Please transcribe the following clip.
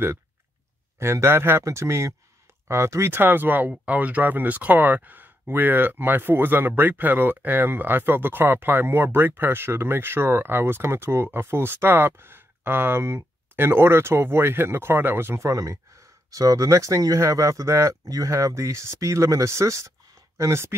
And that happened to me 3 times while I was driving this car, where my foot was on the brake pedal and I felt the car apply more brake pressure to make sure I was coming to a full stop in order to avoid hitting the car that was in front of me. So the next thing you have after that, you have the speed limit assist. And the speed